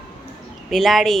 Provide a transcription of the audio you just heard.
બિલાડી.